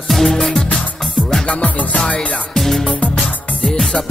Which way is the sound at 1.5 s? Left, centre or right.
Left.